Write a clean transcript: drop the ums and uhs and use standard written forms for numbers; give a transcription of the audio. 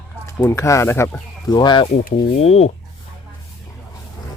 มูลค่านะครับ ถือว่าโอ้โห